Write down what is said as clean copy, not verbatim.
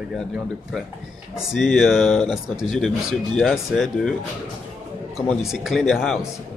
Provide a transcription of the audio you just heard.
Regardions de près. Si la stratégie de M. Biya, c'est de, comment on dit, c'est clean the house.